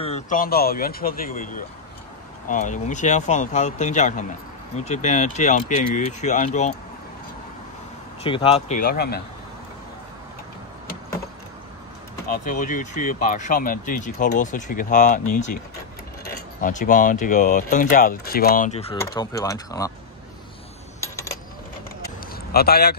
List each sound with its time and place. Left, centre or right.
0.0 s speech: left
8.2 s speech: centre
12.3 s speech: left
16.6 s speech: left
22.3 s a sound: left